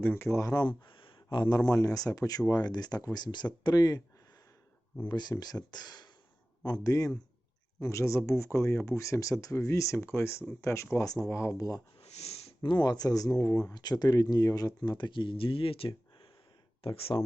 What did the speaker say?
Кілограм, а нормально я себе почуваю десь так 83, 81. Вже забув, коли я був 78, колись теж класна вага була. Ну, а це знову 4 дні я вже на такій дієті. Так само.